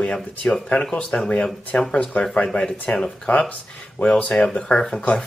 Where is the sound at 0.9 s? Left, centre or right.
Left.